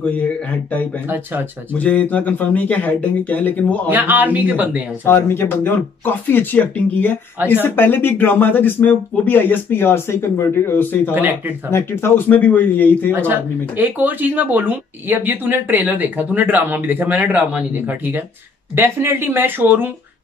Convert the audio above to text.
कोई head type है। अच्छा। मुझे इतना कंफर्म नहीं कि हेड है कि क्या है, लेकिन वो या आर्मी के बंदे हैं। आर्मी के बंदे और काफी अच्छी एक्टिंग की है। अच्छा। इससे पहले भी एक ड्रामा था जिसमें वो भी ISPR से ही कन्वर्टेड, से ही था, कनेक्टेड था, उसमें भी वो यही थे। अच्छा, आर्मी में। एक और चीज मैं बोलूं, ये अब ये तूने ट्रेलर देखा, तूने ड्रामा भी देखा, मैंने ड्रामा नहीं देखा, ठीक है। डेफिनेटली मैं श्योर हूँ।